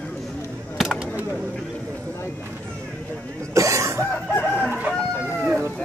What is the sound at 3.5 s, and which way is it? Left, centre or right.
Cough, right.